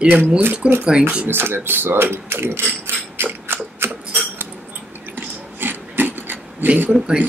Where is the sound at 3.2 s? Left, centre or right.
Right.